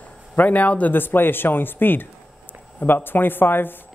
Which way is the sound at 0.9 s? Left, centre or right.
Left.